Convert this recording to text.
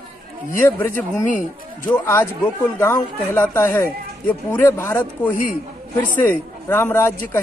ये ब्रजभूमि जो आज गोकुल गांव कहलाता है, ये पूरे भारत को ही फिर से राम राज्य।